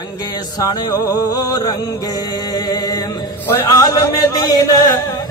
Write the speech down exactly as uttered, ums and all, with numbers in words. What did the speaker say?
रंगे सन ओ रंगे। ओए आलम दीन।